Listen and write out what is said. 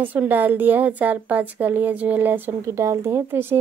लहसुन डाल दिया है, 4-5 कलियाँ जो है लहसुन की डाल दी हैं। तो इसी।